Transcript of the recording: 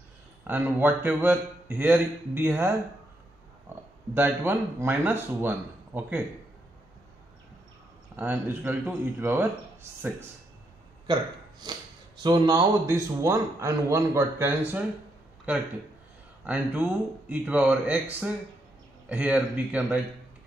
and whatever here we have, that one minus 1, okay, and is equal to e to the power 6, correct. So now this 1 and 1 got cancelled, correct, and 2 e to the power x, here we can write.